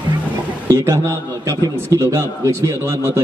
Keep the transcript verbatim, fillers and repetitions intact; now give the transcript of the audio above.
ये कहना काफी मुश्किल होगा, कुछ भी अनुमान मत।